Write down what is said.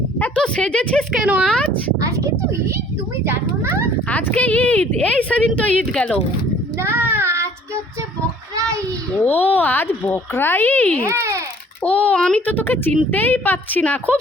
এত সেজেছিস কেন আজ? আজকে তো ঈদ, তুমি জানো না? আজকে ঈদ? এই সেদিন তো ঈদ গেল। না, আজকে হচ্ছে বকরা ঈদ। ও, আজ বকরা ঈদ। হ্যাঁ। ও, আমি তো তোকে চিনতেই পারছি না। খুব।